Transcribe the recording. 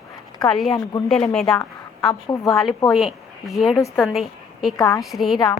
కళ్యాణ్ గుండెల మీద అప్పు వాలిపోయి ఏడుస్తుంది. ఇక శ్రీరామ్.